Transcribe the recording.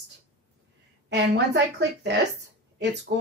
And once I click this, it's